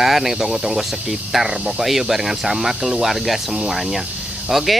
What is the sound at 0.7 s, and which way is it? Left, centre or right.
Speech, centre.